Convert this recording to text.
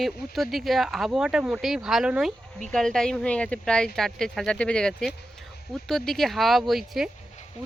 উত্তর দিকে আবহাওয়াটা মোটেই ভালো নয়, বিকাল টাইম হয়ে গেছে, প্রায় 4টে 4:30 বেজে গেছে। উত্তর দিকে হাওয়া বইছে।